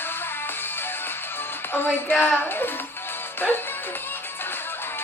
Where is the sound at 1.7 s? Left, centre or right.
Left.